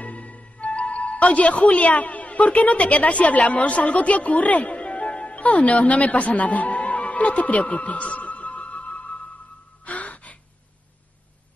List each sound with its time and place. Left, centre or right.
0.0 s music: left
1.7 s a woman's voice: left
9.8 s music: left